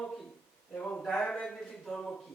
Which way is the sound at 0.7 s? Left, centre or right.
Left.